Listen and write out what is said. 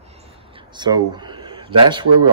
So that's where we